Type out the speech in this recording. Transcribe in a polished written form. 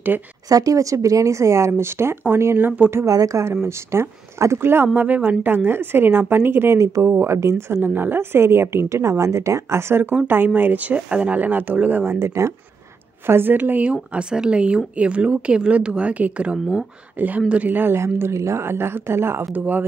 சட்டி வச்சு பிரியாணி செய்ய ஆரம்பிச்சிட்டேன். ஆனியன்லாம் போட்டு வதக்க ஆரம்பிச்சிட்டேன். அதுக்குள்ளே அம்மாவே வந்துட்டாங்க. சரி நான் பண்ணிக்கிறேன் நீ போ அப்படின்னு சொன்னதுனால சரி அப்படின்ட்டு நான் வந்துட்டேன். அசருக்கும் டைம் ஆயிடுச்சு. அதனால் நான் தொழுக வந்துட்டேன். ஃபசர்லையும் அசர்லையும் எவ்வளோக்கு எவ்வளோ துவா கேட்குறோமோ அல்ஹம்துலில்லா அல்ஹம்துலில்லா அல்லாஹ் தாலா துவாவை.